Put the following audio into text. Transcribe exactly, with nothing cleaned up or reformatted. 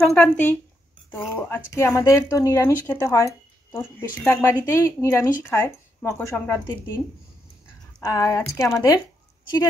সংক্রান্তি, তো আজকে আমাদের তো নিরামিষ খেতে হয়, তো বেশিরভাগ বাড়িতেই নিরামিষ খায় মকর সংক্রান্তির দিন। আর আজকে আমাদের চিড়ে।